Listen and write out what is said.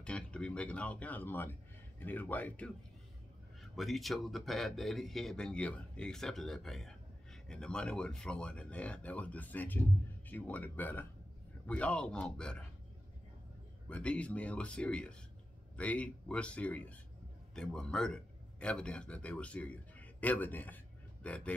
Potential to be making all kinds of money, and his wife too. But he chose the path that he had been given. He accepted that path. And the money wasn't flowing in there. That was dissension. She wanted better. We all want better. But these men were serious. They were serious. They were murdered. Evidence that they were serious. Evidence that they